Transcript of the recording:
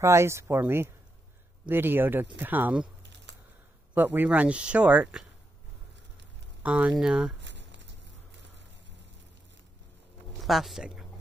Surprise for me video to come, but we run short on plastic.